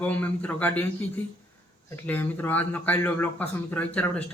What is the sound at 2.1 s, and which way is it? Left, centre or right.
A man's voice, centre.